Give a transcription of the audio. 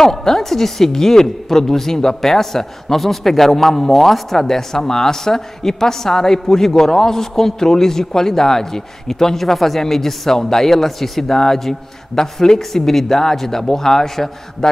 Bom, antes de seguir produzindo a peça, nós vamos pegar uma amostra dessa massa e passar aí por rigorosos controles de qualidade. Então a gente vai fazer a medição da elasticidade, da flexibilidade da borracha, da